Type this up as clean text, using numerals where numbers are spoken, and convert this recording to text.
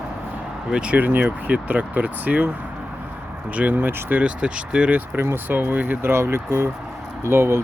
Вечірній обхід тракторців. Джинма 404 з примусовою гідравлікою. Ловол.